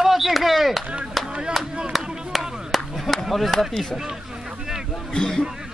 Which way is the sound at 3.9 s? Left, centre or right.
Centre.